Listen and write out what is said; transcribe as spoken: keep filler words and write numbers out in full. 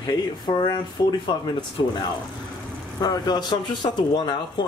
Heat for around forty-five minutes to an hour. Alright guys, so I'm just at the one hour point.